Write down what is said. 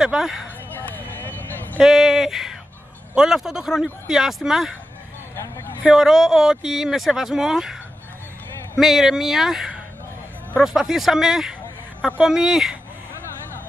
Όλο αυτό το χρονικό διάστημα θεωρώ ότι με σεβασμό, με ηρεμία προσπαθήσαμε ακόμη.